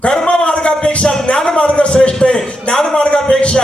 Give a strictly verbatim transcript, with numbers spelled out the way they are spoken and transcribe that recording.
कर्ममार्गापेक्षा ज्ञानमार्ग श्रेष्ठ आहे, ज्ञानमार्गापेक्षा.